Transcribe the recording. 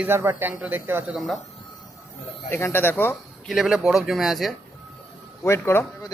Reservoir ট্যাঙ্কটা দেখতে পাচ্ছ তোমরা, এখানটা দেখো কি লেভেলে বরফ জমে আছে। ওয়েট করো।